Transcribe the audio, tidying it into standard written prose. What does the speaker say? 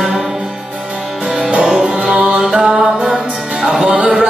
Oh, come on, darling, I wanna.